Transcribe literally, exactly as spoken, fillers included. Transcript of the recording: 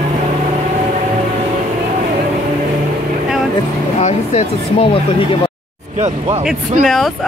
That one. It's, uh, he said it's a small one, so he gave us. Good. Wow. It smells.